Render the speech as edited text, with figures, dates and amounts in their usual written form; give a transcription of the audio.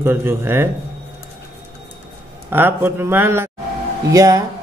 कर जो है आप अनुमान या।